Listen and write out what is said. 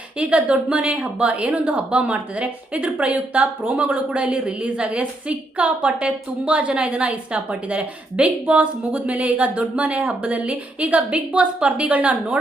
ಈಗ ದೊಡ್ಡ ಮನೆ ಹಬ್ಬ ಏನೊಂದು ಹಬ್ಬ ಮಾಡ್ತಿದ್ದಾರೆ, ಇದ್ರ ಪ್ರಯುಕ್ತ ಪ್ರೋಮೋಗಳು ಕೂಡ ಇಲ್ಲಿ ರಿಲೀಸ್ ಆಗಿದೆ. ಸಿಕ್ಕಾಪಟ್ಟೆ ತುಂಬಾ ಜನ ಇದನ್ನ ಇಷ್ಟಪಟ್ಟಿದ್ದಾರೆ. ಬಿಗ್ ಬಾಸ್ ಮುಗಿದ್ಮೇಲೆ ಈಗ ದೊಡ್ಡ ಮನೆ ಹಬ್ಬದಲ್ಲಿ ಈಗ ಬಿಗ್ ಬಾಸ್ ಸ್ಪರ್ಧಿಗಳನ್ನ.